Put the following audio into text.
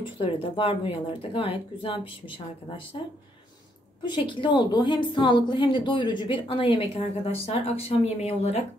Havuçları da barbunyaları da gayet güzel pişmiş arkadaşlar. Bu şekilde oldu. Hem sağlıklı hem de doyurucu bir ana yemek arkadaşlar. Akşam yemeği olarak.